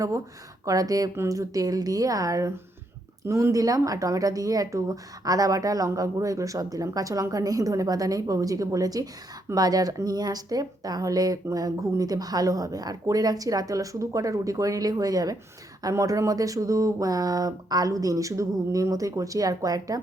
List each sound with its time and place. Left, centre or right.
0.6 s a woman's voice: right